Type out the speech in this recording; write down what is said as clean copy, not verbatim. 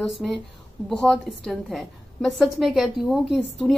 उसमें बहुत स्ट्रेंथ है। मैं सच में कहती हूँ कि इस दुनिया।